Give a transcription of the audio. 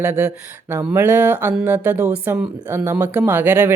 നമ്മൾ അന്നത്തെ ദിവസം നമുക്ക് മകര.